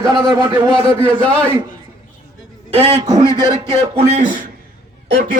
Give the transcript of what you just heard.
জানাজার মাঠে ওয়াদা দিয়ে যাই, এই খুনিদেরকে পুলিশ অতি।